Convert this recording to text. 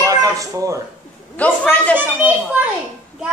Black Ops 4. Go friend us on Roblox. Funny.